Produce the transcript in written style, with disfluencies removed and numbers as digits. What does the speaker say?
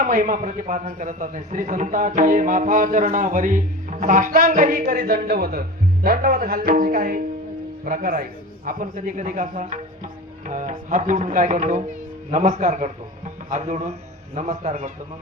महिमा प्रतिपादन करत असते. श्री संताची माथा चरणावरी साष्टांग ही करी दंडवत. दंडवत घालण्याची काय प्रकार आहे. आपण कधी कधी कसा हात जोडून काय करतो? नमस्कार करतो. हात जोडून नमस्कार करतो. मग.